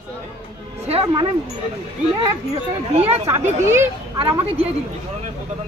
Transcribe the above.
সে মানে খুলে ভেতরে দিয়ে চাবি দিয়ে আর আমাকে দিয়ে দিল।